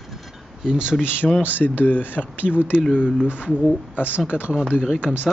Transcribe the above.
Il y a une solution, c'est de faire pivoter le fourreau à 180 degrés comme ça.